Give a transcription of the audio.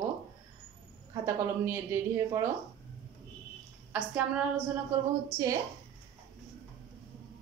খাতা কলম নিয়ে রেডি হয়ে পড়ো। আজকে আমরা আলোচনা করব হচ্ছে।